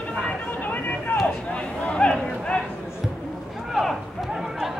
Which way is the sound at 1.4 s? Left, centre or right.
Left.